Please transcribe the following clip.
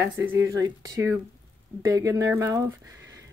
Cassie's usually too big in their mouth.